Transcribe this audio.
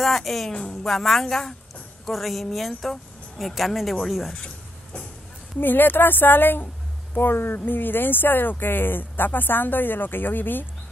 En Guamanga, corregimiento, en el Carmen de Bolívar. Mis letras salen por mi vivencia de lo que está pasando y de lo que yo viví.